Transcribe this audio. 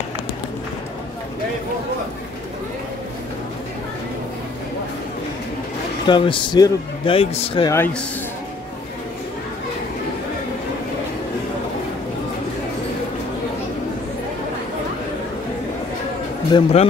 Travesseiro R$ 10. Lembrando